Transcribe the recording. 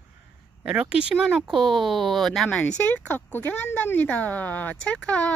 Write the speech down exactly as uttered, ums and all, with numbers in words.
이렇게 심어놓고 나만 실컷 구경한답니다. 찰칵.